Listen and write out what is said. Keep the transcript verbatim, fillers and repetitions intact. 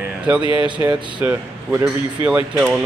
Tell the asshats uh, whatever you feel like telling.